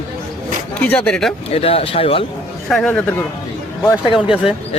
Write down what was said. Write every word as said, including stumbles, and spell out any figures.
কি জাতের এটা? এটা সাইওয়াল। সাহিওয়াল জাতের গরু। বয়সটা কেমন কি আছে?